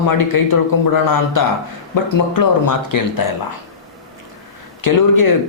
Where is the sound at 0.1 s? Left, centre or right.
Left.